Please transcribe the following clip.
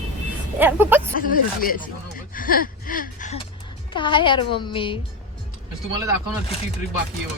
यार पप्पा बसली अशी. काय यार मम्मी. तुम्हाला दाखवणार किती ट्रिप बाकी आहे.